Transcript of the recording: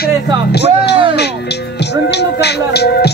Destreza. Oye, hermano, no entiendo qué hablar.